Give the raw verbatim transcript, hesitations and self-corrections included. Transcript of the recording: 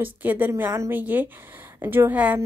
उसके दरमियान में ये जो है।